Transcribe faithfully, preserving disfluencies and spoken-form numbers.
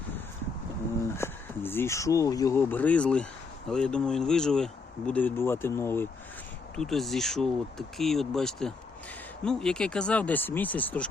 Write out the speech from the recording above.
Е, Зійшов, його обгризли, але я думаю, він виживе, буде відбивати новий. Тут ось зійшов, от такий, от, бачите. Ну, як я казав, десь місяць трошки.